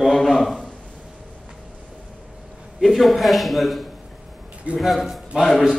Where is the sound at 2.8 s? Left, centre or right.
Centre.